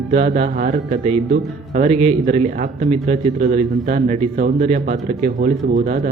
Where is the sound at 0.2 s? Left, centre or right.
Right.